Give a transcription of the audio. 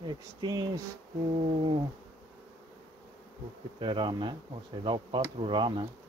Extins cu câte rame? O să-i dau 4 rame.